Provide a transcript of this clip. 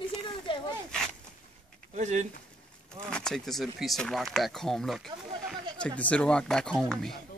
Take this little piece of rock back home. Look. Take this little rock back home with me.